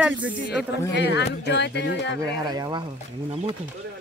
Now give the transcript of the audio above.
Yo he tenido Te voy a dejar allá abajo en una moto.